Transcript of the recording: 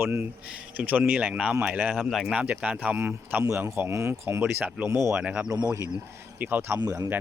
ชุมชนมีแหล่งน้ำใหม่แล้วครับแหล่งน้ำจากการทำเหมืองของบริษัทโลโม่นะครับโลโม่หินที่เขาทำเหมืองกัน